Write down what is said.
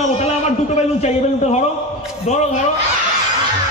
তাহলে আমার দুটো বেলুন চাই। এই বেলুনটা ধরো ধরো ধরো।